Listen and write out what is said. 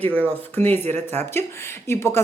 Виділила в книзі рецептів і показала.